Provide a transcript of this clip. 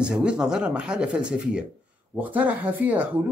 زاوية نظر محالة فلسفية، واقترح فيها حلول.